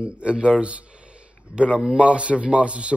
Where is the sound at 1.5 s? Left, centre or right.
Right.